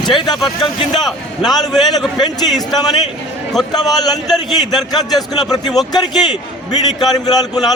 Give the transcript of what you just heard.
చేయూత పథకం కింద 4,000కు పెంచి ఇస్తామని కొత్త వాళ్ళందరికీ దరఖాస్తు చేసుకున్న ప్రతి ఒక్కరికి బీడీ కార్మికులకు.